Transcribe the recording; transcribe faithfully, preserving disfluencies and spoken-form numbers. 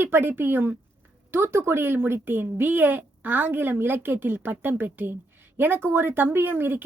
படிப்பையும் தூத்துக்குடியில் முடித்தேன். பி ஏ ஆங்கிலம் இலக்கியத்தில் பட்டம் பெற்றேன். எனக்கு ஒரு தம்பியும் இருக்கிறான்.